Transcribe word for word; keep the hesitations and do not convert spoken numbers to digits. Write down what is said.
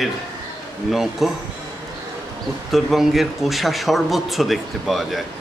নৌকো উত্তরবঙ্গের কোষা সর্বত্র দেখতে পাওয়া যায়।